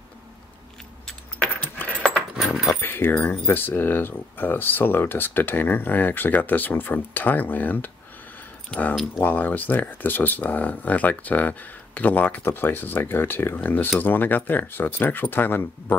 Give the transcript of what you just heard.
Up here, this is a solo disc detainer. I actually got this one from Thailand while I was there. This was, I like to get a lock at the places I go to, and this is the one I got there. So it's an actual Thailand